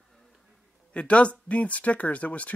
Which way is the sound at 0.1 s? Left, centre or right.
Centre.